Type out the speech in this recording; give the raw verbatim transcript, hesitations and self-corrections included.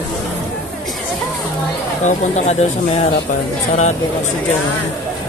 So, punta ka doon sa may harapan. Sarado kasi dyan.